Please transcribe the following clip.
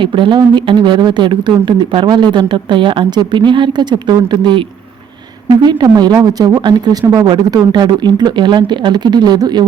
ఇప్పుడు ఎలా ఉంది అని వేదవతి అడుగుతూ ఉంటుంది. పర్వాలేదంటత్తయ్య అని చెప్పి నిహారిక చెప్తూ ఉంటుంది. నువ్వేంటమ్మా ఇలా వచ్చావు అని కృష్ణబాబు అడుగుతూ ఉంటాడు. ఇంట్లో ఎలాంటి అలికిడి లేదు,